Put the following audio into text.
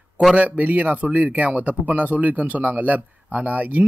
குறை வெளியே நான் சொல்லியிருக்கேன், அவங்க தப்பு பண்ணால் சொல்லியிருக்கேன்னு சொன்னாங்கல்ல. ஆனால்